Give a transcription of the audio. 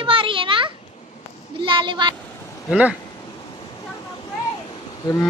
बारी है ना, बिल्लाले बारी है ना।